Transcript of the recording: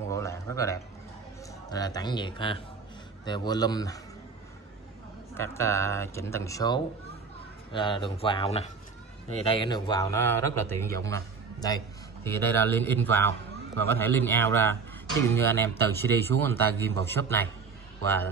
Gỗ lạc rất là đẹp. Đây là tản nhiệt ha, đây volume, các chỉnh tần số, là đường vào nè. Thì đây cái đường vào nó rất là tiện dụng nè. Đây thì đây là line in vào và có thể line out ra. Ví dụ như anh em từ CD xuống, người ta ghim vào sub này và.